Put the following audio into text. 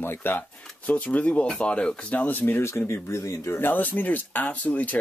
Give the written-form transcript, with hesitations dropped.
Like that. So it's really well thought out, because now this meter is going to be really enduring. Now this meter is absolutely terrible.